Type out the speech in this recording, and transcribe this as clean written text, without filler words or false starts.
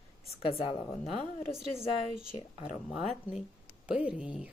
Сказала вона, розрізаючи ароматний пиріг.